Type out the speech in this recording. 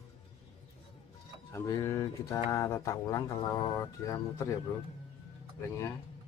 Sambil kita tata ulang kalau dia muter ya bro ringnya.